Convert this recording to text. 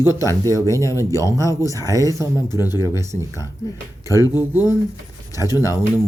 이것도 안 돼요. 왜냐하면 0하고 4에서만 불연속이라고 했으니까. 네. 결국은 자주 나오는